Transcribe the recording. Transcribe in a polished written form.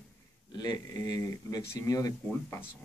Lo eximió de culpas.